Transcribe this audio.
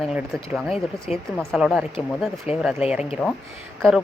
எடுத்து வச்சுடுவாங்க. இதோட சேர்த்து மசாலாவோட அரைக்கும் போது அது ஃப்ளேவர் அதில் இறங்கிரும்.